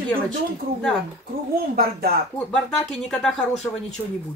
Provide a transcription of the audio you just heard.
Девочки, Дурдом кругом. Да. Кругом бардак. Бардак, и никогда хорошего ничего не будет.